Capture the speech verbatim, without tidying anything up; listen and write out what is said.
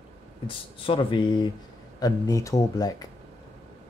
It's sort of a, a NATO black.